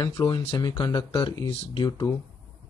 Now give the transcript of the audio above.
Current flow in semiconductor is due to.